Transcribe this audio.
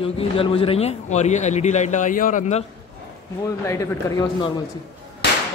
जो कि जल बुझ रही हैं। और ये LED light लगाई है और अंदर वो लाइटें फिट करी है बस नॉर्मल सी।